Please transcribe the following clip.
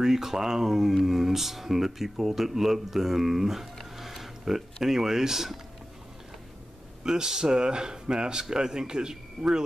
Clowns and the people that love them. But anyways, this mask I think is really